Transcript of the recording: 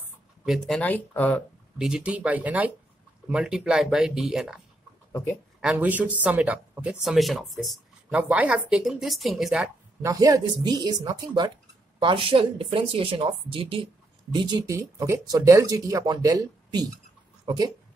With Ni, dGT by Ni multiplied by dNi. Okay, and we should sum it up. Okay, summation of this. Now why I have taken this thing is that now here this V is nothing but partial differentiation of GT dGT. Okay, so del GT upon del P. Okay.